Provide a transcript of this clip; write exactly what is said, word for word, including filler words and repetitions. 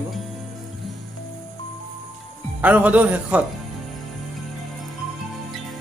আৰু সদৌ শেষত।